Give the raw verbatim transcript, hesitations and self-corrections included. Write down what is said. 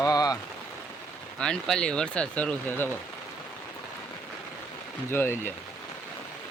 હા, આનપાલી વરસાદ શરૂ છે, જુઓ, જોઈ લો.